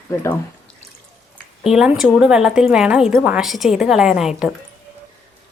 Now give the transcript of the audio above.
കേട്ടോ. ഇളം ചൂട് വെള്ളത്തിൽ വേണം ഇത് വാഷ് ചെയ്ത് കളയാനായിട്ട്.